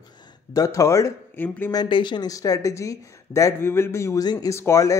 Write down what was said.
The third implementation strategy that we will be using is called